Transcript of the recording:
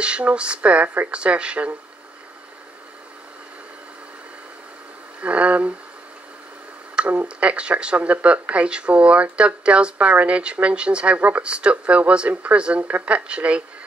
Additional spur for exertion. Extracts from the book, page 4. Dugdale's Baronage mentions how Robert Stutfield was imprisoned perpetually.